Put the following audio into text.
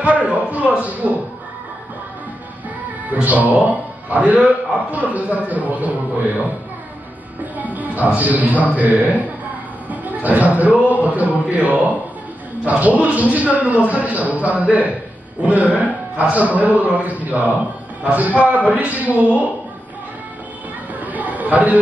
팔을 옆으로 하시고, 그렇죠. 다리를 앞으로 든 상태로 버텨볼 거예요. 자, 지금 이 상태. 자, 이 상태로 버텨볼게요. 자, 저도 중심 잡는 건 사실 잘 못하는데 오늘 같이 한번 해보도록 하겠습니다. 다시 팔 벌리시고 다리를.